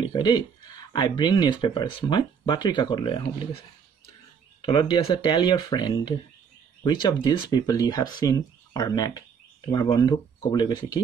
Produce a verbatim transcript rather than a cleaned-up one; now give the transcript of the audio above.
কয় দেই। I bring newspapers, মই বাতৰি কাকত লৈ আহোঁ বুলি কৈছে। তলত দিয়া আছে, "Tell your friend which of these people you have seen or met." তোমাৰ বন্ধুক ক'বলৈ কৈছে কি।